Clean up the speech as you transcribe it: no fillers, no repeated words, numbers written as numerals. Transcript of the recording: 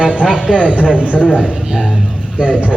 เคราะห์แก้ชงซะด้วยนะแก้ชง